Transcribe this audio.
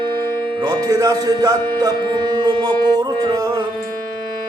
রথের আসে যাত্রা পূর্ণ মকর স্নান।